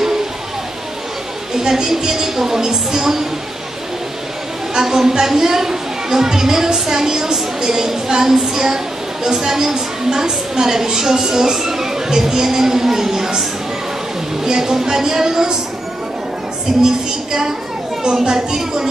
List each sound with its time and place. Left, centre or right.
1.6 s a woman's voice: centre
4.7 s a woman's voice: centre
14.4 s a woman's voice: centre
16.8 s a child's voice: right